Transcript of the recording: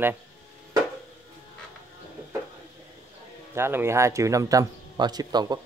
Em. Giá là 12 triệu 500, bao ship toàn quốc.